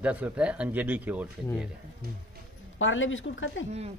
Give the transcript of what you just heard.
10 रुपए अंजलि की ओर से दे रहे हैं। पार्ले बिस्कुट खाते हैं?